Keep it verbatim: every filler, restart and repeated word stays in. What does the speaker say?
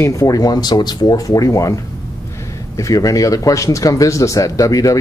forty-one, so it's four forty-one. If you have any other questions, come visit us at w w w.